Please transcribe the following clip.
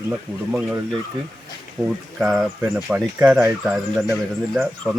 കുടുംബങ്ങളിലേക്ക് പിന്നെ പണിക്കാരായിട്ട് ആരും തന്നെ വരുന്നില്ല.